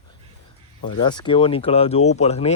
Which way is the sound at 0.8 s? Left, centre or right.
Centre.